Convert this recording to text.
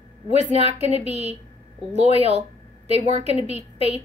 was not going to be loyal. They weren't going to be faithful.